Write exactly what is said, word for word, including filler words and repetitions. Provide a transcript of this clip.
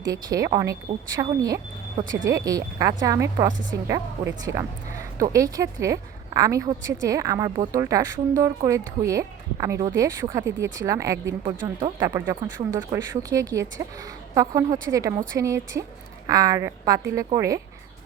দেখে অনেক উৎসাহ নিয়ে হচ্ছে যে এই কাঁচা আমের প্রসেসিংটা করেছিলাম। তো এই ক্ষেত্রে আমি হচ্ছে যে আমার বোতলটা সুন্দর করে ধুয়ে আমি রোদে শুকাতে দিয়েছিলাম একদিন পর্যন্ত। তারপর যখন সুন্দর করে শুকিয়ে গিয়েছে তখন হচ্ছে যেটা মুছে নিয়েছি আর পাতিলে করে।